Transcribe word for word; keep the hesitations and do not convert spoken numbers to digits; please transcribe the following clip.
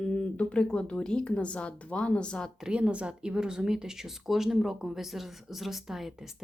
До прикладу, рік назад, два назад, три назад, і ви розумієте, що з кожним роком ви зростаєте.